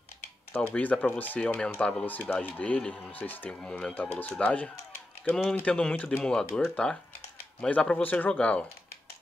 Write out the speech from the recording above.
Talvez dá pra você aumentar a velocidade dele, não sei se tem como aumentar a velocidade, porque eu não entendo muito de emulador, tá? Mas dá pra você jogar, ó.